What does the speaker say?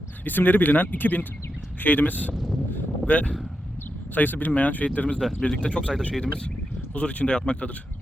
İsimleri bilinen 2000 şehidimiz ve sayısı bilinmeyen şehitlerimizle birlikte çok sayıda şehidimiz huzur içinde yatmaktadır.